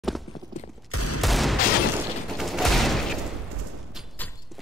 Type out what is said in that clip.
(no speech)